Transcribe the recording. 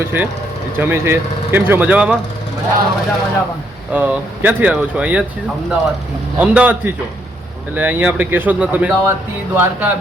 છે, એ જમે છે. કેમ છો, મજામાં? મજા મજામાં. ક્યાંથી આવ્યો છો? અહીંયાથી? અમદાવાદથી. અમદાવાદથી છો, એટલે અહીંયા આપણે કેશોદમાં તમે? અમદાવાદથી દ્વારકા.